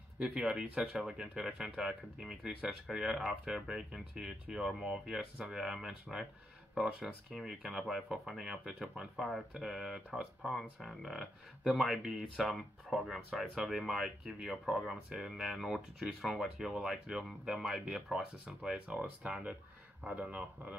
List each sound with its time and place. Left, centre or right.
0.2 s speech: centre
20.1 s speech: right